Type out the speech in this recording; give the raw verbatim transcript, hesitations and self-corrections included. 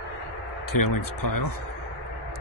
tailings pile.